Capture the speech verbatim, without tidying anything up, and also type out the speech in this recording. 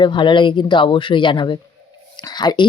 ভালো লাগে কিন্তু অবশ্যই জানাবে। আর এই।